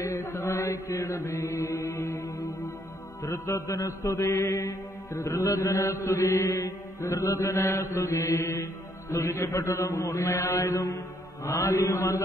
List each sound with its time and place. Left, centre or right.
0.0 s chant: left
0.5 s chant: left
3.3 s mantra: left
11.4 s mantra: left